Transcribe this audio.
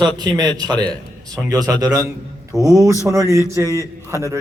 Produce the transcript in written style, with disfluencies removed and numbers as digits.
팀의 차례. 선교사들은 두 손을 일제히 하늘을